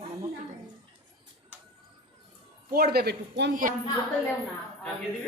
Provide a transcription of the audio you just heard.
পড়বে একটু কম করে। না।